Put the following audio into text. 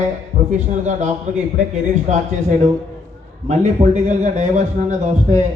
ప్రొఫెషనల్గా డాక్టర్గా ఇప్పుడే కెరీర్ స్టార్ట్ చేశాడు. మళ్ళీ పొలిటికల్గా డైవర్షన్ అనేది వస్తే.